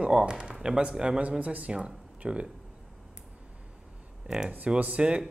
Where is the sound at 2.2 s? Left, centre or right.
Right.